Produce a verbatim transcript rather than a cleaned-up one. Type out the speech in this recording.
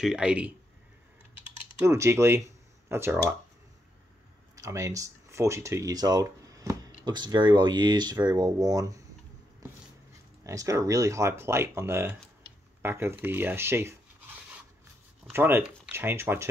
two eighty. Little jiggly, that's all right. I mean, it's forty-two years old. Looks very well used, very well worn. And it's got a really high plate on the back of the uh, sheath. I'm trying to change my